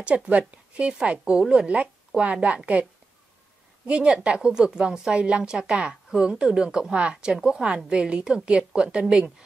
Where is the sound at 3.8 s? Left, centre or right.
Centre.